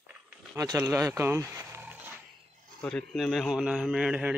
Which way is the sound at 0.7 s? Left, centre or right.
Right.